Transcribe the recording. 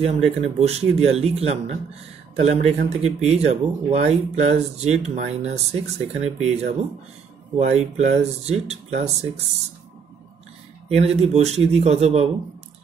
আমরা এখানে বসিয়ে দিয়ে আর লিখলাম না, তাহলে আমরা এখান থেকে পেয়ে যাব y plus z minus x, এখানে পেয়ে যাব y plus z plus x। এখানে যদি বসিয়ে দিই কত পাবো?